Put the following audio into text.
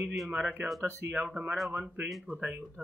भी हमारा क्या होता है, सी आउट हमारा 1 प्रिंट होता ही होता।